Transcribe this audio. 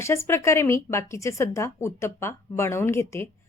अशाच प्रकारे मी बाकीचे सुद्धा उत्तप्पा बनवून घेते.